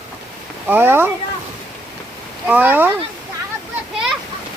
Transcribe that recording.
আয়া আয়া।